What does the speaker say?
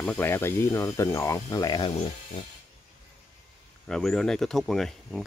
Mất lẹ tại vì nó trên ngọn nó lẹ hơn mọi người. Đó. Rồi video này kết thúc mọi người.